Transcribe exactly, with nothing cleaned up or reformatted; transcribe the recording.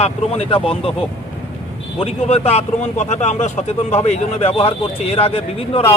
আক্রমণ এটা বন্ধ হোক। পরিকল্পিত আক্রমণ কথাটা আমরা সচেতনভাবে এই জন্য ব্যবহার করছি, এর আগে বিভিন্ন।